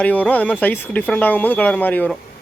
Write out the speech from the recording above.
வரும். அதே மாதிரி சைஸ்க்கு டிஃப்ரெண்ட் ஆகும்போது கலர் மாறி வரும்.